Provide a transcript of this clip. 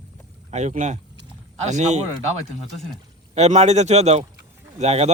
আয়ুক না। আর সাবর ডাবাইতে পারতেছি না। এ মাটিতে থুয়ে দাও, জায়গা দাও।